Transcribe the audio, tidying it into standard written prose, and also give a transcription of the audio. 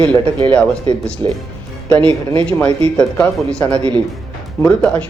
लटकलेल्या अवस्थेत दिसले. त्यांनी घटनेची माहिती तत्काळ पोलिसांना दिली. मृत.